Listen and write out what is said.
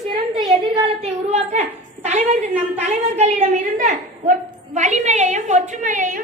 சிறந்த எதிர்காலத்தை உருவாக்க நம் தலைவர்களிடம் இருந்த வலிமையையும் ஒற்றுமையையும்.